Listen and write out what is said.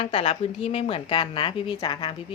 แต่ละพื้นที่ไม่เหมือนกันนะพี่ๆจ๋าทางพี่